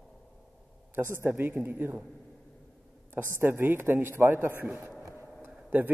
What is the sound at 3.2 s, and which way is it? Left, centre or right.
A man's voice, right.